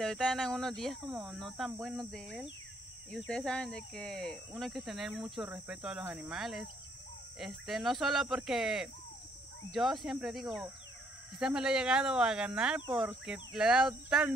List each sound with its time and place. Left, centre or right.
0.0 s speech: centre